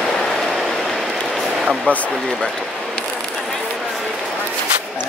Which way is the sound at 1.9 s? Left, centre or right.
Left.